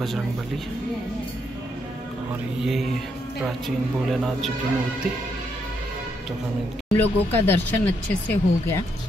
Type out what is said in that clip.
बजरंगबली और ये प्राचीन भोलेनाथ जी की मूर्ति। तो हम लोगों का दर्शन अच्छे से हो गया।